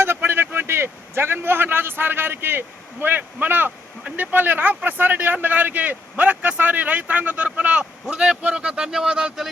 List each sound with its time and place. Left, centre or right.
0.0 s a man's voice: right; by 9.5 s centre